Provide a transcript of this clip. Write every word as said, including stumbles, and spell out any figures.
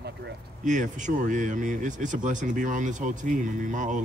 My draft. Yeah, for sure. Yeah, I mean, it's, it's a blessing to be around this whole team. I mean, my old